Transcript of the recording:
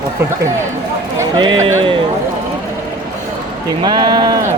เย้ เก่งมาก